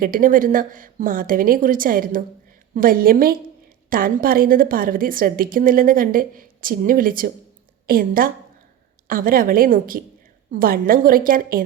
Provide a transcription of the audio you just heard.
കെട്ടിന് വരുന്ന മാധവിനെ കുറിച്ചായിരുന്നു. വല്യമ്മേ, താൻ പറയുന്നത് പാർവതി ശ്രദ്ധിക്കുന്നില്ലെന്ന് കണ്ട് ചിന്നു വിളിച്ചു. എന്താ? അവരവളെ നോക്കി. വണ്ണം കുറയ്ക്കാൻ.